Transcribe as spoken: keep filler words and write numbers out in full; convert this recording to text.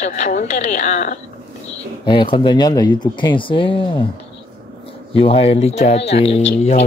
Ê, con ta nhớ là YouTube khen xe. Dù hai lý cha chỉ.